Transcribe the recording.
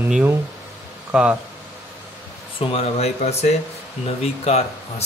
New car? શું મારા ભાઈ પાસે નવી કાર?